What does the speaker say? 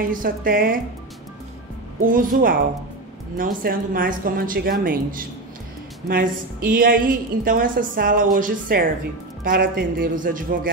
Isso até o usual, não sendo mais como antigamente. Mas, e aí, então essa sala hoje serve para atender os advogados.